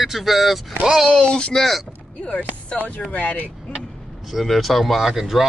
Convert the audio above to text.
Too fast. Oh, snap. You are so dramatic. Sitting there talking about I can drive.